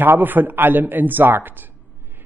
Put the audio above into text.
Habe von allem entsagt.